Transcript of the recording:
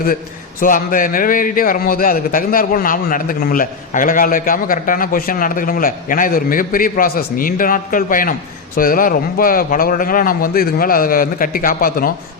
So அந்த நிறைவேறிட்டே வரும்போது அதுக்கு தகுந்தாற் போல் நாமளும் நடந்துக்கணும்ல, அகலக்கால் வைக்காமல் கரெக்டான பொசிஷன் நடந்துக்கணும்ல. ஏன்னா இது ஒரு மிகப்பெரிய ப்ராசஸ், நீண்ட நாட்கள் பயணம். ஸோ இதெல்லாம் ரொம்ப பல வருடங்களாக நம்ம வந்து இதுக்கு மேலே அதை வந்து கட்டி காப்பாற்றணும்.